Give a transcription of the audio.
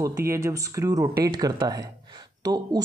होती है जब स्क्रू रोटेट करता है तो उस।